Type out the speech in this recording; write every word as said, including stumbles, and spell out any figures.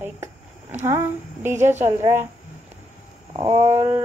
Like हाँ DJ चल रहा है। और।